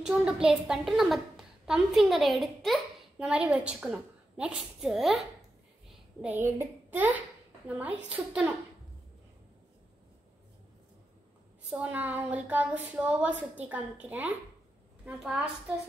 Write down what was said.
கொஞ்சோண்டு ப்ளேஸ் பண்ணிட்டு நம்ம தம் ஃபிங்கரை எடுத்து இந்த மாதிரி வச்சுக்கணும். நெக்ஸ்ட்டு இதை எடுத்து இந்த மாதிரி சுற்றணும். ஸோ நான் உங்களுக்காக ஸ்லோவாக சுற்றி காமிக்கிறேன். நான் ஃபாஸ்ட்டாக.